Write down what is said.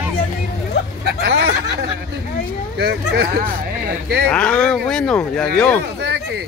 Ah, bueno, ya vio. O sea que.